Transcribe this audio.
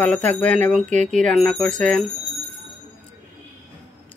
ভালো থাকবেন এবং কে কী রান্না করছেন।